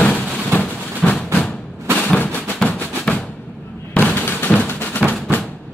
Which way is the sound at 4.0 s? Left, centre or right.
Left.